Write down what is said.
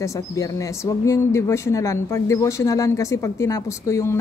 At Biyernes. Huwag yung devotionalan. Pag devotionalan kasi pag tinapos ko yung